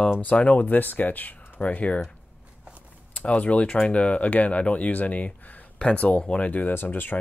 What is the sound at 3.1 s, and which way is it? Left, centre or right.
Speech, left.